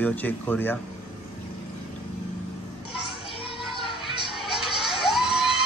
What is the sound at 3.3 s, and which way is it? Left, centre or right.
Music, centre.